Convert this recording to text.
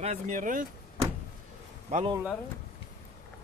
Razmeri, balonlari.